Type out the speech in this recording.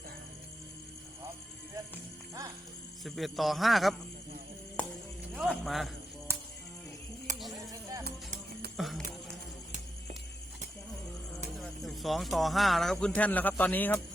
11-5ครับ มา 12-5นะครับขึ้นแท่นแล้วครับตอนนี้ครับ